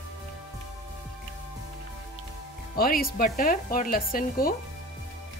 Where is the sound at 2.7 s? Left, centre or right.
Left.